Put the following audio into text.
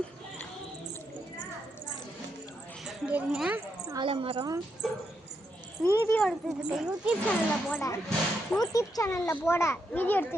இங்கே இருங்க, ஆலமரம். வீடியோ எடுத்துட்டு இருக்கேன். யூடியூப் சேனலில் போட, யூடியூப் சேனலில் போட வீடியோ எடுத்து.